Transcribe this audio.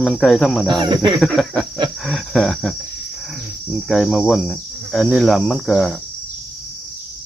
มันไก่ธรรมดาเลย มันไก่มาว่นอันนี้ล่ะมันก็